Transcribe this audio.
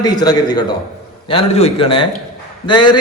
ടീച്ചറെ കരുതി കേട്ടോ. ഞാനോട് ചോദിക്കണേ, there.